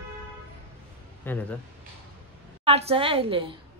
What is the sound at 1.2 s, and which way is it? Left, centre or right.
Speech, centre.